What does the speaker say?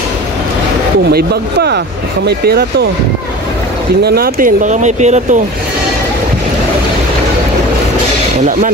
Oh, may bag pa. Baka may pera to. Tingnan natin, baka may pera to. Wala man.